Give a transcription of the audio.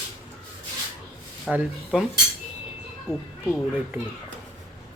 അല്പം ഉപ്പ് കൂടെ ഇട്ട് കൊടുക്കാം.